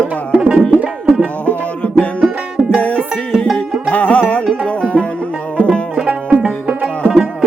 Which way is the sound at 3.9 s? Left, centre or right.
Left.